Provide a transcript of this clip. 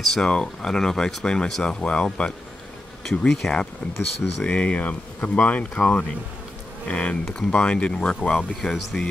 So I don't know if I explained myself well, but to recap, this is a combined colony, and the combined didn't work well because the